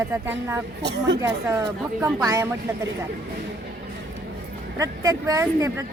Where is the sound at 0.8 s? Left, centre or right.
Right.